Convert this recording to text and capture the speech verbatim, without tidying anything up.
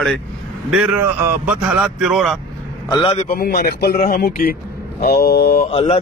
ډېر بد حالات دي وروره. الله دې په موږ باندې خپل رحم وکړي او الله.